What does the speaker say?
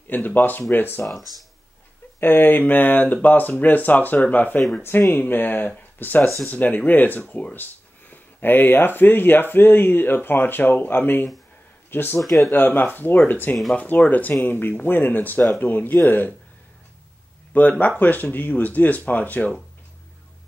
In the Boston Red Sox. Hey, man, the Boston Red Sox are my favorite team, man. Besides Cincinnati Reds, of course. Hey, I feel you, Poncho. I mean, just look at my Florida team. My Florida team be winning and stuff, doing good. But my question to you is this, Poncho.